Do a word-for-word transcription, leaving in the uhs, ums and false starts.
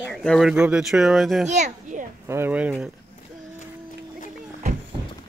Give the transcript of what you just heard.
Y'all ready to go up that trail right there? Yeah. Yeah. All right, wait a minute.